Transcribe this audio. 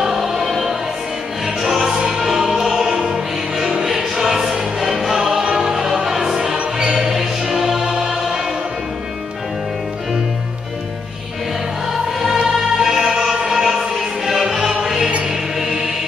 Rejoice in the Lord, we will rejoice in the God of our salvation. He never fails, he's never weary.